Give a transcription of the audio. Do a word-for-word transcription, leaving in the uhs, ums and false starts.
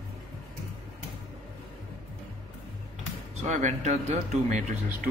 So I've entered the two matrices, two.